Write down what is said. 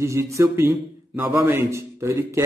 Digite seu PIN novamente. Então ele quer